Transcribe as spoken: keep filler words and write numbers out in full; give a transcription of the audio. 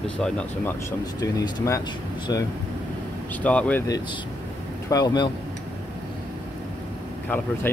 This side not so much, so I'm just doing these to match. So start with, it's twelve mil caliper retainer.